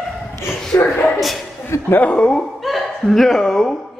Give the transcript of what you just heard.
No. No.